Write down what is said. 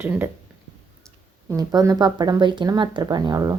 ഇനിയിപ്പോൾ ഒന്ന് പപ്പടം പൊരിക്കണം, അത്ര പണിയുള്ളൂ.